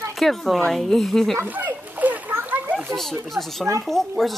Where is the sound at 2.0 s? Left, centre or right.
Right.